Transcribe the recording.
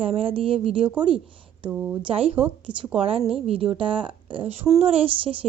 Camera দিয়ে video করি। তো যাই হোক, কিছু করার নেই, ভিডিওটা সুন্দর এসছে।